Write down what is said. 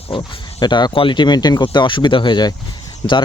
এটা quality maintain করতে অসুবিধা হয়ে যায়, যার।